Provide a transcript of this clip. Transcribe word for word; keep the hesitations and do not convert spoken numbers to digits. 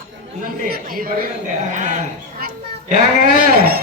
நீ படுங்க. ஏங்க?